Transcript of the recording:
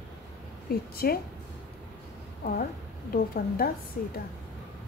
पीछे और 2 फंदा सीधा।